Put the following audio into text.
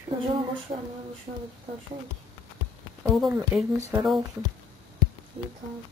Hocam boş ver, niye boşuna vakit harcıyorsun ki? Oğlum evimiz ferah olsun. İyi tamam.